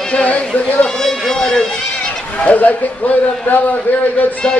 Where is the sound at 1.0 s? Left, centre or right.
Centre.